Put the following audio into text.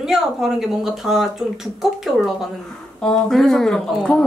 언니가 바른 게 뭔가 다 좀 두껍게 올라가는. 그래서 그런가 보다. 그런.